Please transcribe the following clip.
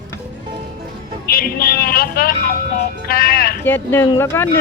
71แล้วก็66ค่ะ 71แล้วก็